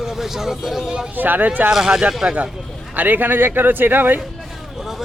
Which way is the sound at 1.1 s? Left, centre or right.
Right.